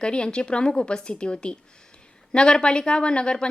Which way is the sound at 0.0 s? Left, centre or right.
Left.